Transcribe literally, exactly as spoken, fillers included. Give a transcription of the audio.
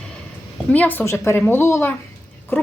М'ясо вже перемолола.